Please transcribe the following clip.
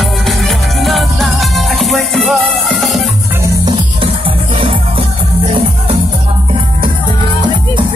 Want you know now, I swear to her.